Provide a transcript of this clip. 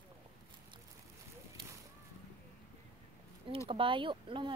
Kabayo. No.